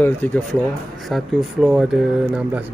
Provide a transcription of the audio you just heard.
Tiga floor, satu floor ada 16.